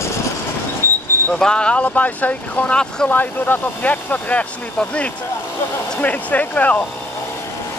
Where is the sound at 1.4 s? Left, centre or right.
Centre.